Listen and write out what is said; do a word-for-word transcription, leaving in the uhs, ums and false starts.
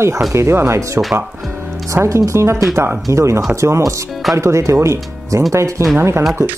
い波形ではないでしょうか。最近気になっていた緑の波長もしっかりと出ており、全体的に波がなく。